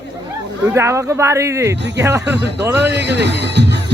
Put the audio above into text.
তুই তো আমাকে বাড়ি রে, তুই কি আবার দদা হয়ে গেলি?